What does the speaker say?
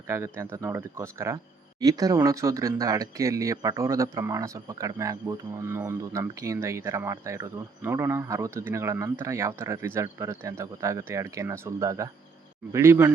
ಆಗುತ್ತೆ ಅಂತ ನೋಡೋದಕ್ಕೋಸ್ಕರ. ಈ ಥರ ಒಣಗಿಸೋದ್ರಿಂದ ಅಡಿಕೆಯಲ್ಲಿ ಪಟೋರದ ಪ್ರಮಾಣ ಸ್ವಲ್ಪ ಕಡಿಮೆ ಆಗ್ಬೋದು ಅನ್ನೋ ಒಂದು ನಂಬಿಕೆಯಿಂದ ಈ ಥರ ಮಾಡ್ತಾ ಇರೋದು. ನೋಡೋಣ, 60 ದಿನಗಳ ನಂತರ ಯಾವ ಥರ ರಿಸಲ್ಟ್ ಬರುತ್ತೆ ಅಂತ ಗೊತ್ತಾಗುತ್ತೆ ಅಡಿಕೆಯನ್ನು ಸುಲಿದಾಗ. ಬಿಳಿ ಬಣ್ಣ.